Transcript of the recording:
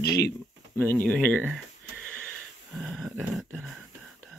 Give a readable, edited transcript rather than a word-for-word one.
Jeep menu here.